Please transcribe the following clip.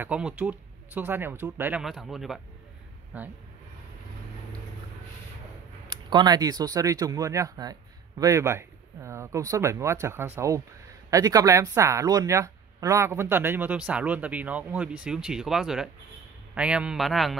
Có một chút xước sát nhẹ một chút, đấy là em nói thẳng luôn như vậy. Đấy. Con này thì số series trùng luôn nhá. Đấy, V7, công suất 70W, trở kháng 6 ohm. Đấy thì cặp này em xả luôn nhá. Loa có phân tần đấy nhưng mà tôi em xả luôn tại vì nó cũng hơi bị xíu, em chỉ cho các bác rồi đấy. Anh em bán hàng.